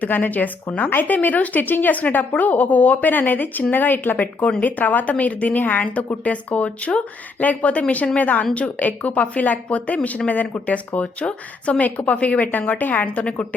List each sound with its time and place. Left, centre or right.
0.0 s speech: left